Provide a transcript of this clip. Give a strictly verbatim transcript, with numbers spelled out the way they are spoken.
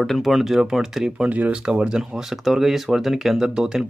Fourteen point zero point three point zero इसका version हो सकता है। और गाइस इस वर्जन के अंदर दो तीन।